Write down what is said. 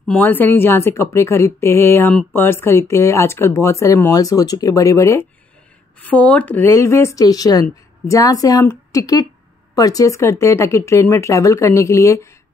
Malls यानी जहाँ से कपड़े खरीदते हैं हम, पर्स खरीदते हैं। आजकल बहुत सारे मॉल्स हो चुके हैं बड़े बड़े। Fourth, railway station, जहाँ से हम टिकट परचेज करते हैं ताकि ट्रेन में ट्रैवल करने के लिए।